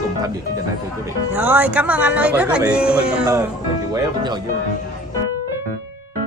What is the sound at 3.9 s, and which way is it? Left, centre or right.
Speech, centre.